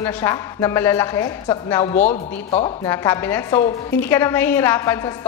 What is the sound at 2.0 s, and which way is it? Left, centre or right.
Speech, left.